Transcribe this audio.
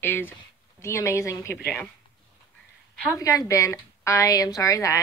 Is the amazing Paperjam. How have you guys been? I am sorry that